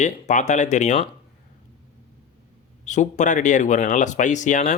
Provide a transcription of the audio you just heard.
பார்த்தாலே தெரியும், சூப்பராக ரெடியாக இருக்குது பாருங்கள். நல்லா ஸ்பைசியான.